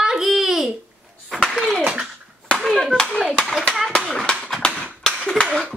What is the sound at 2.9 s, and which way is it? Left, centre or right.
Clapping, centre.